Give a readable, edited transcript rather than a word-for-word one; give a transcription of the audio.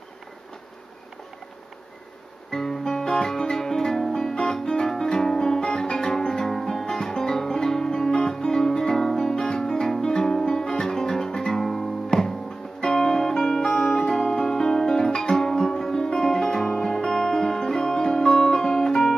(no speech)